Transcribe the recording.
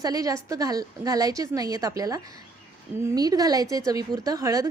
मसाले जास्त घालायचेच नाही आहेत आपल्याला. मीठ घालायचे चवीपुरतं, हळद.